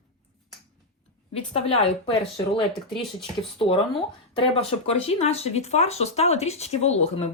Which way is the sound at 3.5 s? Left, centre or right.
Centre.